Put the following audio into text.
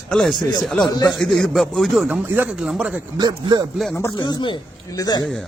ಅಲ್ಲ, ಅಲ್ಲ, ಇದು ನಮ್ಮ ಇದಕ್ಕೆ ನಂಬರ್ ಹಾಕಿ, number. Excuse me, ಇಲ್ಲಿದೆ.